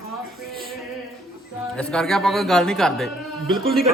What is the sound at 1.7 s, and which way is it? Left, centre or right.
A woman's voice, centre.